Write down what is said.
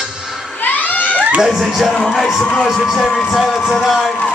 Ladies and gentlemen, make some noise for Jamie Taylor tonight.